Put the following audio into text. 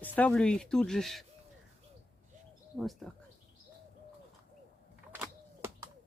Ставлю їх тут же ж. Ось так.